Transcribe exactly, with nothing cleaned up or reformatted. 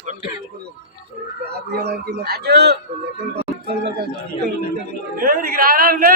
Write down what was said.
ఆకు తీయడానికి.